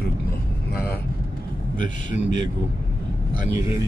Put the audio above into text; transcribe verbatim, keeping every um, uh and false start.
Trudno na wyższym biegu, aniżeli.